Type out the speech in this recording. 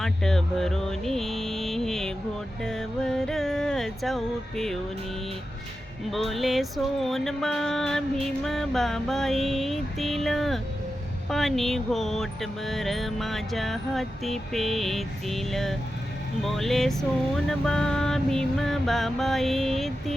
भरोनी हे घोटवर जाऊ पिऊनी. बोले सोनबा भीम बाबा येतील, पाणी घोटभर माझ्या हाती पेतील. बोले सोनबा भीम बाबा येतील.